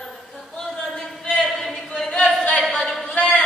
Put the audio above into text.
Horra nek férfi, mikor én őssejt vagyok.